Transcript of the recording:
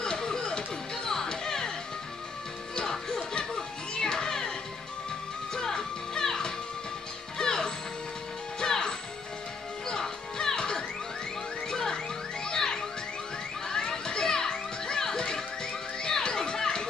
Come on!